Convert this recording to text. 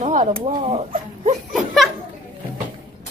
Know how to vlog.